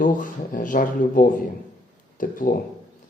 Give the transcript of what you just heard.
Дух, жар любові, тепло.